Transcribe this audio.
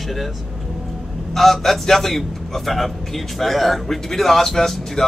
Shit is? That's definitely a huge factor. Yeah. We did Ozzfest in